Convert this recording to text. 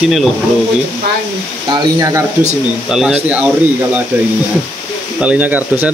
Ini loh, iki. Talinya kardus ini. Talinya pasti ori kalau ada ini ya. Talinya kardusnya.